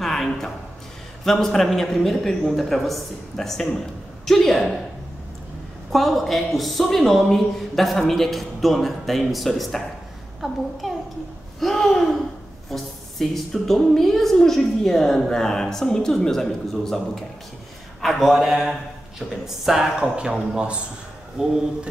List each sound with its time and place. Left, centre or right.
0.0 s a sound: centre
1.2 s a woman's voice: centre
5.9 s a woman's voice: centre
11.6 s a woman's voice: centre
18.0 s speech: centre
20.0 s a man's voice: centre